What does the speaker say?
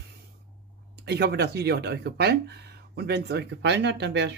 Ich hoffe, das Video hat euch gefallen. Und wenn es euch gefallen hat, dann wäre es